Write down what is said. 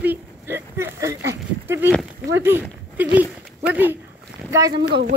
Tippy, whippy, tippy, whippy. Guys, I'm gonna go.